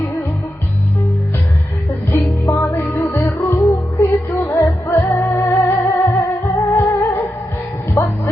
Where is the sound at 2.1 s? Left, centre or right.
Left.